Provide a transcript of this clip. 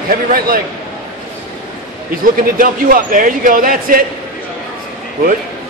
Heavy right leg. He's looking to dump you up. There you go. That's it. Good.